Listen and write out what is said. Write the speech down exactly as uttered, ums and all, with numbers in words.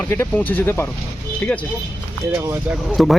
মার্কেটে পৌঁছে যেতে পারো, ঠিক আছে? এই দেখো ভাই, তো ভাই।